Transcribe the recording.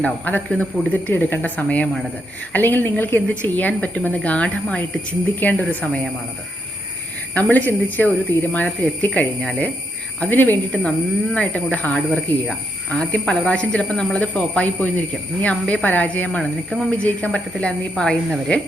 ഉണ്ടാവും. അതൊക്കെ ഒന്ന് പൊടിതട്ടി എടുക്കേണ്ട സമയമാണത്. അല്ലെങ്കിൽ നിങ്ങൾക്ക് എന്ത് ചെയ്യാൻ പറ്റുമെന്ന് ഗാഢമായിട്ട് ചിന്തിക്കേണ്ട ഒരു സമയമാണത്. നമ്മൾ ചിന്തിച്ച ഒരു തീരുമാനത്തിൽ എത്തിക്കഴിഞ്ഞാൽ അതിന് വേണ്ടിയിട്ട് നന്നായിട്ട് അങ്ങോട്ട് ഹാർഡ് വർക്ക് ചെയ്യുക. ആദ്യം പല പ്രാവശ്യം ചിലപ്പോൾ നമ്മളത് ഫ്ലോപ്പായി പോയിന്നിരിക്കും. നീ അമ്പേ പരാജയമാണ്, നിനക്കെങ്ങും വിജയിക്കാൻ പറ്റത്തില്ല എന്നീ പറയുന്നവർ.